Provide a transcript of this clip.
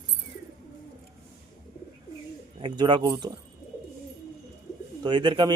এক জোড়া কবুতর। তো এদেরকে আমি